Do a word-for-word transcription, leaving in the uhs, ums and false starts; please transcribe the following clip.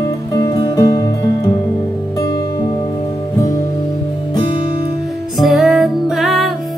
Set my